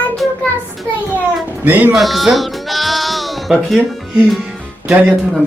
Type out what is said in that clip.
Ben çok hastayım. Neyin var kızım? Bakayım. Gel yatalım.